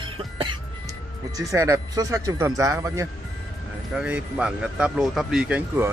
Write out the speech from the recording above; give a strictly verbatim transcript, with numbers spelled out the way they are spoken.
Một chiếc xe đẹp xuất sắc trong tầm giá các bác nhé. Đấy, các cái bảng táp lô táp ly cánh cửa.